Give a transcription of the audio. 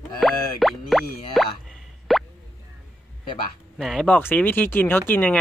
เออ กินนี่ใช่ป่ะ ใช่ป่ะ ไหนบอกสิวิธีกินเขากินยังไง